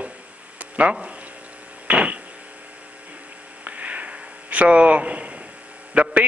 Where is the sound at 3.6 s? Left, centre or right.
Right.